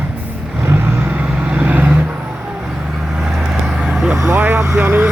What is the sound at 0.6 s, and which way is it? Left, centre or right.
Vehicle, right.